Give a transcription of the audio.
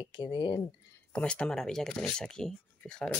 Queden como esta maravilla que tenéis aquí. Fijaros.